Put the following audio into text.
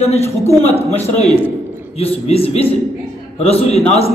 حکوٗمت مٔشرٲیِتھ، یُس وِزِ وِزِ رسول نازنین۔